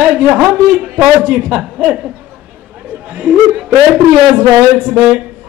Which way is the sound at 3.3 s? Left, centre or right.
Right.